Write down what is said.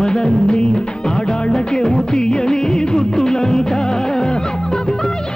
ఆడాళ్ళకే తీయని గుర్తులంట.